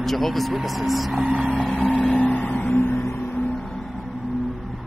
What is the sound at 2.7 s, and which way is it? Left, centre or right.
Vehicle, left.